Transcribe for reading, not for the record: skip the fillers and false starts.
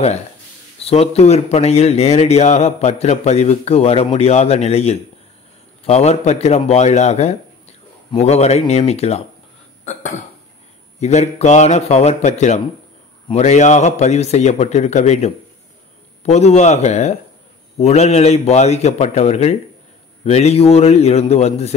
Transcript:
சொத்து விற்பனையில் நேரடியாக பத்திரப்பதிவுக்கு வர முடியாத நிலையில் பவர் பத்திரம் வாயிலாக முகவரை நியமிக்கலாம். இதற்கான பவர் பத்திரம் முறையாக பதிவு செய்யப்பட்டிருக்க வேண்டும். பொதுவாக உடல்நிலை பாதிக்கப்பட்டவர்கள் வெளியூரில் இருந்து வந்து